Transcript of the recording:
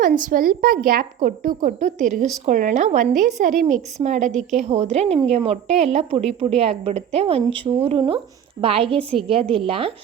ಒಂದು ಸ್ವಲ್ಪ ಗ್ಯಾಪ್ ಕೊಟ್ಟು ಕೊಟ್ಟು ತಿರುಗಿಸ್ಕೊಳ್ಳೋಣ. ಒಂದೇ ಸರಿ ಮಿಕ್ಸ್ ಮಾಡೋದಕ್ಕೆ ಹೋದರೆ ನಿಮಗೆ ಮೊಟ್ಟೆ ಎಲ್ಲ ಪುಡಿ ಪುಡಿ ಆಗಿಬಿಡುತ್ತೆ, ಒಂಚೂರು ಬಾಯಿಗೆ ಸಿಗೋದಿಲ್ಲ.